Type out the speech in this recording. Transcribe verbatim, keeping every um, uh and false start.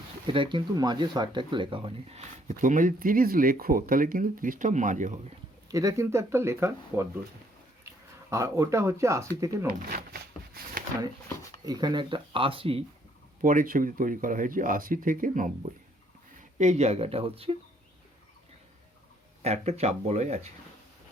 এটা কিন্তু মাঝে ষাটটাকে লেখা হয়নি। তোমরা যদি তিরিশ লেখো তাহলে কিন্তু তিরিশটা মাঝে হবে। এটা কিন্তু একটা লেখার পদ্ধতি। আর ওটা হচ্ছে আশি থেকে নব্বই, মানে এখানে একটা আশি পরের ছবিতে তৈরি করা হয়েছে, আশি থেকে নব্বই, এই জায়গাটা হচ্ছে একটা চাপ বলয় আছে।